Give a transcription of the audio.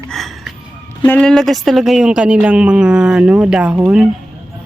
Nalalagas talaga yung kanilang mga ano, dahon.